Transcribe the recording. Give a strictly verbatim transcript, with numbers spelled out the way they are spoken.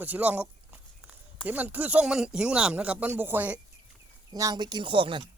ก็สิลองเอา เห็นมันคือซ่องมันหิวน้ำนะครับ มันบ่ค่อย ย่างไปกินของนั่น